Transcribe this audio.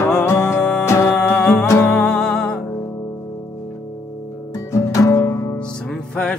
Some fight.